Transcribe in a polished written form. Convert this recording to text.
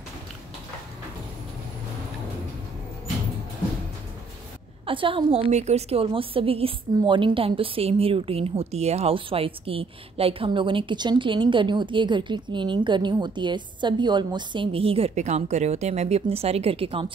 अच्छा, हम home makers के ऑलमोस्ट सभी की मॉर्निंग टाइम तो सेम ही रूटीन होती है हाउस वाइफ्स की। लाइक हम लोगों ने किचन क्लीनिंग करनी होती है, घर की क्लीनिंग करनी होती है, सभी ऑलमोस्ट सेम यही घर पे काम कर रहे होते हैं। मैं भी अपने सारे घर के काम।